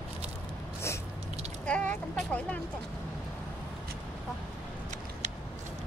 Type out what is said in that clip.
អេកុំទៅក្រោយឡានចឹង។